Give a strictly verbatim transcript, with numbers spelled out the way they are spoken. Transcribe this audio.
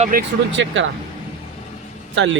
Break सोडून check करा, चालली.